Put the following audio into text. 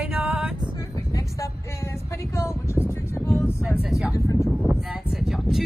Not. Perfect. Next up is Pinnacle, which is two balls. So That's it, yeah. Different draws. That's it, yeah. Two.